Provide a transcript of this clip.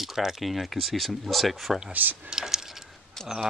Cracking, I can see some insect frass.